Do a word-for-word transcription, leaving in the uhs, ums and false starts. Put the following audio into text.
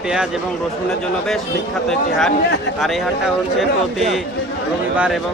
পেঁয়াজ এবং রসুনের জন্য বেশ বিখ্যাত একটি হাট। আর এই হাটটা হচ্ছে প্রতি রবিবার এবং।